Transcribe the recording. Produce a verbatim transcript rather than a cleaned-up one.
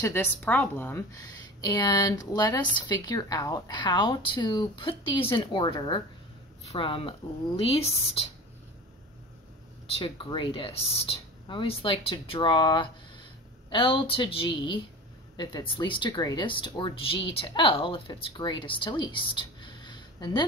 To this problem and let us figure out how to put these in order from least to greatest. I always like to draw L to G if it's least to greatest, or G to L if it's greatest to least. And then